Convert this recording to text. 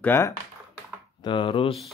Terus.